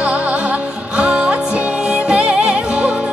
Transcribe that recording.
아침에.